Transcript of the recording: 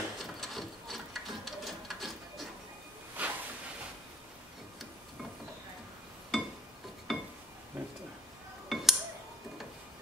Lite.